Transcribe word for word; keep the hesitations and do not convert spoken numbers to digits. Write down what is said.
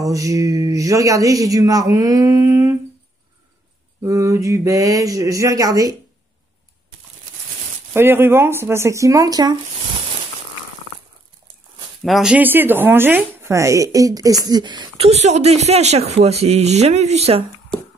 Alors, je, je vais regarder, j'ai du marron, euh, du beige, je vais regarder. Oh, les rubans, c'est pas ça qui manque, hein. Alors j'ai essayé de ranger, enfin, et, et, et tout sort défait à chaque fois, c'est, j'ai jamais vu ça.